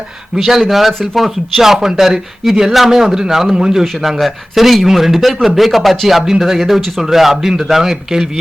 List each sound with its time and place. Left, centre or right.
0.3 s a man's voice: centre
1.6 s a man's voice: centre
4.2 s a man's voice: centre